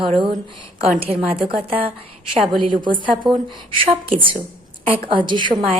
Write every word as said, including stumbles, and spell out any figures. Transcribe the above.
ধরন, কণ্ঠের মাদকতা, সাবলীল উপস্থাপন, সবকিছু এক অদৃশ্য মায়া।